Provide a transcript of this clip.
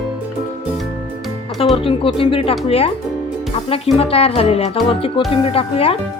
आता वरतून कोथिंबीर टाकूया. आपला खिमा तयार झालेला आहे. आता वरती कोथिंबीर टाकूया.